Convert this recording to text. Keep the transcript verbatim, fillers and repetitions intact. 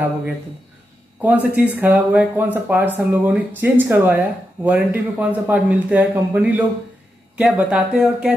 हो गया था, कौन सा चीज़ खराब हुआ है, कौन सा पार्ट्स हम लोगों ने चेंज करवाया, वारंटी में कौन सा पार्ट मिलता है, कंपनी लोग क्या बताते हैं और क्या।